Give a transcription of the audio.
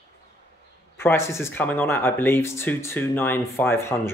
Price this is coming on at, I believe, is 229,500.